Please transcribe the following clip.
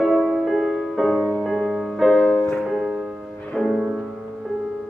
(no speech)